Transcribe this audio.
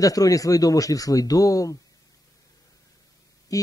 Достроили свой дом, ушли в свой дом.